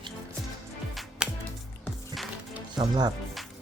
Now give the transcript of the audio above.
สำหรับ